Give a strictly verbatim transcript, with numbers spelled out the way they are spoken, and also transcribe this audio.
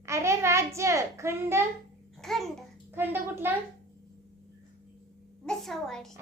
अरे राज्य, खंड. खंड. खंड कुठला? बसवाडी.